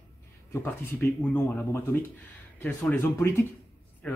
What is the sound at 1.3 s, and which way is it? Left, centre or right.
Speech, left.